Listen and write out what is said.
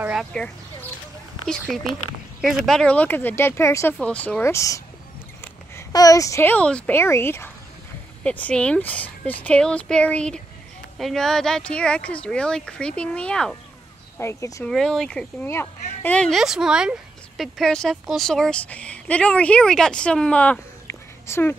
Raptor. He's creepy. Here's a better look at the dead Pachycephalosaurus. His tail is buried, it seems. His tail is buried. And that T-Rex is really creeping me out. Like, it's really creeping me out. And then this one, this big Pachycephalosaurus. Then over here we got some